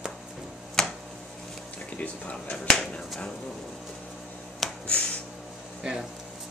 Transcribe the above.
I could use a pot of Everest right now. I don't know. Yeah.